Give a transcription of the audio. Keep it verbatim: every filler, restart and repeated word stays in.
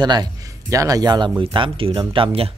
Thế này, giá là giao là mười tám triệu năm trăm nha.